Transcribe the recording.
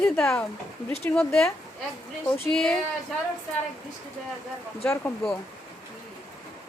দিতাম বৃষ্টির মধ্যে। কৌশি। জ্বর কমবো।